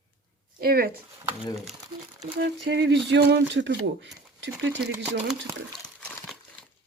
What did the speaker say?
Evet. Evet. Bu da televizyonun tüpü bu. Tüplü televizyonun tüpü.